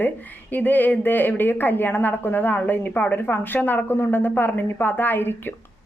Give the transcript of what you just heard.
ഇത് എവിടെയോ കല്യാണം നടക്കുന്നതാണല്ലോ, ഇനിയിപ്പോൾ അവിടെ ഒരു ഫംഗ്ഷൻ നടക്കുന്നുണ്ടെന്ന് പറഞ്ഞു, ഇനിയിപ്പോൾ അതായിരിക്കും.